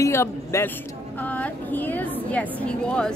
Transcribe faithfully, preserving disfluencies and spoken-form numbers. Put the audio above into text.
A best? Uh, he is, yes, he was.